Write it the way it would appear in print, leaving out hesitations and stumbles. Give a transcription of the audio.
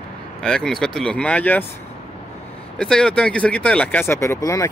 Allá con mis cuates los mayas. Esta yo la tengo aquí cerquita de la casa, pero pues bueno,